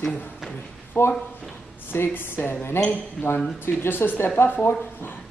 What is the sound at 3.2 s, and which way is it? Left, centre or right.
Speech, centre.